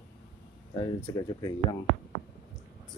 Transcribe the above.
但是这个就可以让。